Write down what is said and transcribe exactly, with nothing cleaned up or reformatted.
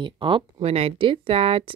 Up. When I did that,